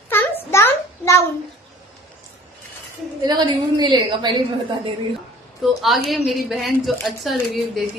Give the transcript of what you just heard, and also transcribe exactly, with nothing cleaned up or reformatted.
Thumbs down down. मेरा review नहीं लेगा, पहले मैं बता दे रही हूँ। तो आगे मेरी बहन जो अच्छा रिव्यू देती।